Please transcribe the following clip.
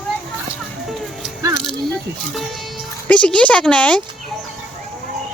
Pishi kishak ne?